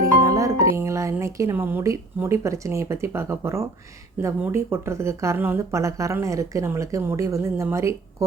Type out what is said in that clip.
நல்லா இருக்கிறீங்களா? இன்றைக்கி நம்ம முடி பிரச்சனையை பற்றி பார்க்க போகிறோம். இந்த முடி கொட்டுறதுக்கு காரணம் வந்து பல காரணம் இருக்குது. நம்மளுக்கு முடி வந்து இந்த மாதிரி.